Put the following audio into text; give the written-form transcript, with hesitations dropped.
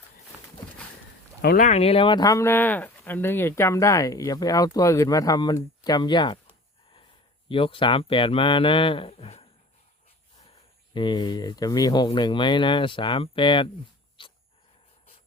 เอาล่างนี้แล้วมาทำนะ อันนึงอย่าจำได้ อย่าไปเอาตัวอื่นมาทำมันจำยาก ยก38มานะ นี่จะมี61ไหมนะ38